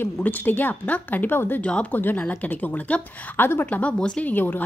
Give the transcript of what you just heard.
முடிச்சிட்டீங்க அப்படின்னா கண்டிப்பாக வந்து ஜாப் கொஞ்சம் நல்லா கிடைக்கும் உங்களுக்கு. அது மட்டும் இல்லாமல் மோஸ்ட்லி நீங்கள் ஒரு